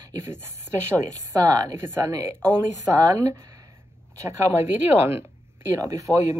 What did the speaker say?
If it's especially a son, if it's an only son, check out my video on, you know, before you